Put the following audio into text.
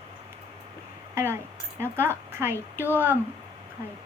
อร่อย แล้วก็ไข่ต้มไข่